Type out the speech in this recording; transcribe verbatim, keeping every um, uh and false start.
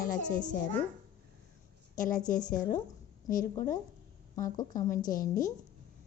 ఎలా చేశారు ఎలా చేశారో మీరు కూడా మాకు కామెంట్ చేయండి.